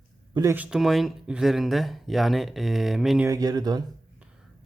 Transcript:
Black Domain üzerinde, yani menüye geri dön.